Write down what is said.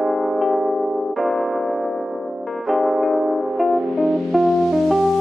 (no speech)